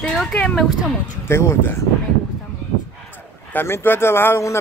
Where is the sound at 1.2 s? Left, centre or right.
Left.